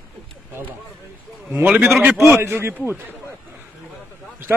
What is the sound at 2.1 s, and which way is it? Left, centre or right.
Speech, right.